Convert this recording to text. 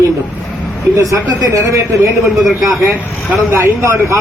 வேண்டும். இந்த சட்டத்தை நிறைவேற்ற வேண்டும் என்பதற்காக கடந்த 5 ஆண்டு.